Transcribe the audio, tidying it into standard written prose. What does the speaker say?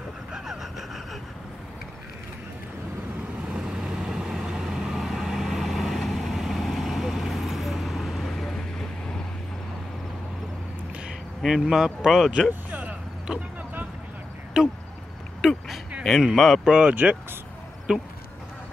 In my projects. Do, do, do. In my projects. Do.